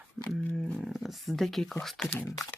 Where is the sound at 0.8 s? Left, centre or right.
Centre.